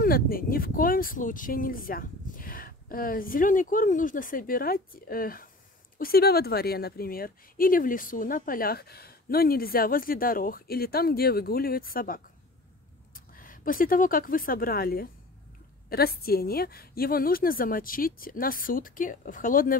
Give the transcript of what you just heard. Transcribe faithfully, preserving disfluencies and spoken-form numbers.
Комнатный ни в коем случае нельзя. Зеленый корм нужно собирать у себя во дворе, например, или в лесу, на полях, но нельзя возле дорог или там, где выгуливают собак. После того, как вы собрали растение, его нужно замочить на сутки в холодной